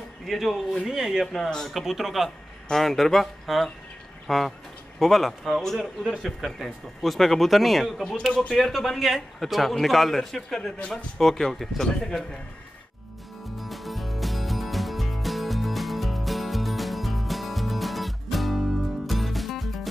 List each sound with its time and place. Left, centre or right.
0.2 s speech: centre
1.2 s a man's voice: centre
13.6 s music: centre